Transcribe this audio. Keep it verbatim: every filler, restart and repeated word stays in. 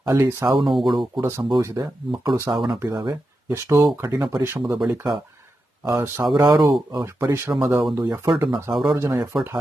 ಅಲ್ಲಿ ಸಾವು ನೋವುಗಳು ಕೂಡ ಸಂಭವಿಸಿದೆ, ಮಕ್ಕಳು ಸಾವನ್ನಪ್ಪಿದಾವೆ. ಎಷ್ಟೋ ಕಠಿಣ ಪರಿಶ್ರಮದ ಬಳಿಕ ಆ, ಸಾವಿರಾರು ಆ, ಪರಿಶ್ರಮದ ಒಂದು ಎಫರ್ಟ್ ನ ಸಾವಿರಾರು ಜನ ಎಫರ್ಟ್.